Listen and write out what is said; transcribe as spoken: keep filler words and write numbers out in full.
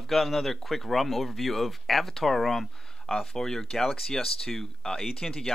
I've got another quick ROM overview of Avatar ROM uh, for your Galaxy S two, uh, A T and T.